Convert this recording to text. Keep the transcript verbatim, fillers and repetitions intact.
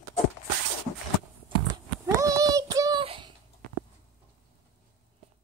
Break.